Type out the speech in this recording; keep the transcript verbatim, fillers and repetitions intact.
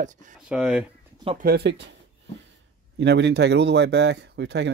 So it's not perfect. You know, we didn't take it all the way back. We've taken it.